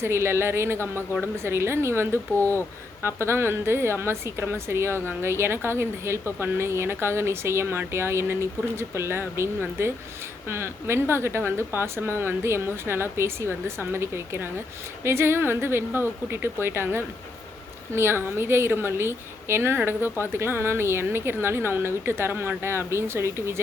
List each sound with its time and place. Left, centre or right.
0.0 s a woman's voice: right